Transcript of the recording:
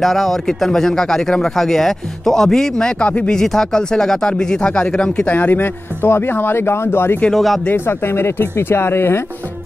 भंडारा और कीर्तन भजन का कार्यक्रम रखा गया है। तो अभी मैं काफ़ी बिजी था, कल से लगातार बिजी था कार्यक्रम की तैयारी में। तो अभी हमारे गांव द्वारी के लोग आप देख सकते हैं मेरे ठीक पीछे आ रहे हैं।